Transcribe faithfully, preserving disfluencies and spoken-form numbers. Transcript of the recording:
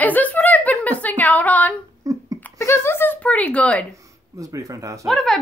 Is this what I've been missing out on? Because this is pretty good. This is pretty fantastic. What have I